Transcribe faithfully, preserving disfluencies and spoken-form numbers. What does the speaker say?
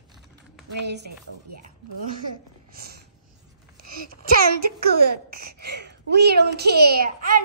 Where is it? Oh, yeah. Time to cook. We don't care. I